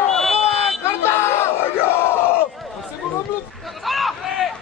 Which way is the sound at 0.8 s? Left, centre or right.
Left.